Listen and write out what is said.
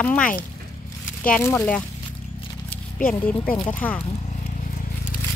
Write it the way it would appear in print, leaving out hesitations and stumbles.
ำใหม่ แกนหมดเลย เปลี่ยนดินเปลี่ยนกระถาง